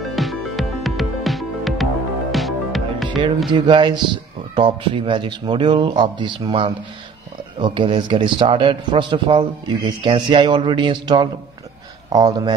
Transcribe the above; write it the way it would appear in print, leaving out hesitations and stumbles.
I'll share with you guys top 3 Magisk module of this month. Okay, let's get it started. First of all, you guys can see I already installed all the